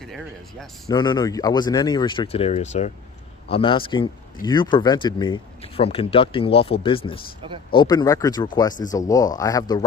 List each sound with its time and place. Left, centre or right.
0.0 s speech: centre
0.8 s speech: centre